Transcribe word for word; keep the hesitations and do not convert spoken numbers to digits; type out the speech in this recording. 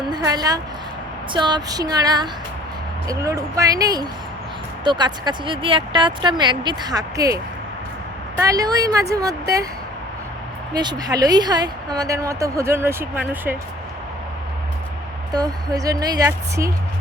সন্ধ্যাবেলা চপ সিঙ্গারা এগুলোর উপায় নেই, তো কাছাকাছি যদি একটা একটা ম্যাকডি থাকে তাহলে ওই মাঝে মধ্যে বেশ ভালোই হয় আমাদের মতো ভোজন রসিক মানুষের। তো ওই জন্যই যাচ্ছি।